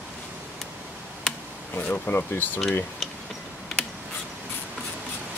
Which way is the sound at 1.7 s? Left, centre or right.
Left.